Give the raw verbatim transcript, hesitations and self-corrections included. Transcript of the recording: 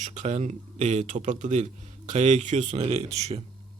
Şu kayanın e, toprakta değil. Kaya ekiyorsun, öyle yetişiyor.